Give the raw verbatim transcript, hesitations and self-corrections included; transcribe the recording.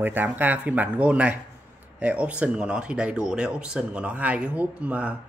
mười tám ca phiên bản Gold này. Đây, option của nó thì đầy đủ. Đây, option của nó hai cái húp mà.